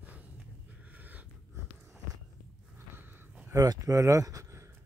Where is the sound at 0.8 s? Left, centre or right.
Right.